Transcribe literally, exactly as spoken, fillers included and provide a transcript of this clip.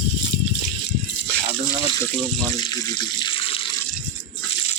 આગળ ઢકલો મારી દીધું.